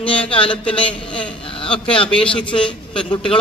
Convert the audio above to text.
കാലത്തിനെ ഒക്കെ അപേക്ഷിച്ച് പെൺകുട്ടികൾ.